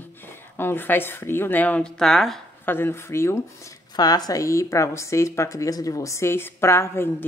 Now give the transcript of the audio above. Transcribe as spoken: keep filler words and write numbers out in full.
Onde faz frio, né? Onde tá fazendo frio. Faça aí pra vocês, pra criança de vocês, pra vender.